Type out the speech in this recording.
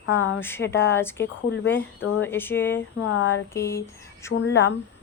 সেটা আজকে খুলবে। তো এসে আর কি শুনলাম।